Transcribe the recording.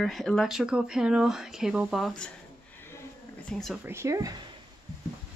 Electrical panel, cable box, everything's over here.